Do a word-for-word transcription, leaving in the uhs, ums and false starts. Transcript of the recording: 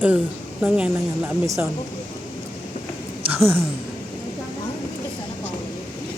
เออ นั่นไงนั่นไงอเมซอน เป็นซาลาเปา